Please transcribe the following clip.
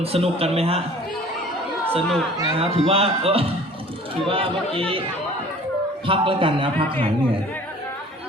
สนุกกันไหมฮะ สนุกนะฮะถือว่าเมื่อกี้ พักแล้วกันนะ พักหายเหนื่อย